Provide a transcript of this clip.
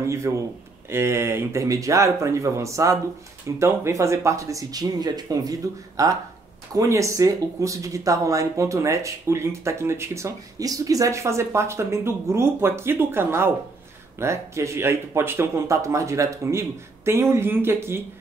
Nível intermediário, para nível avançado. Então vem fazer parte desse time, já te convido a conhecer o curso de guitarraonline.net, o link está aqui na descrição. E se tu quiseres fazer parte também do grupo aqui do canal, né, que aí tu pode ter um contato mais direto comigo, tem o link aqui